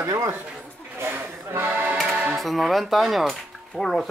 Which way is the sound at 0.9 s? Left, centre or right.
Right.